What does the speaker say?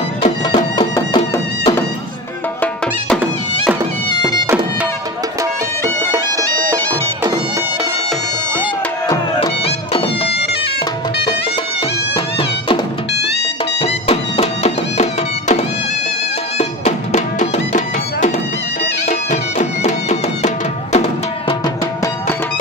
(no speech)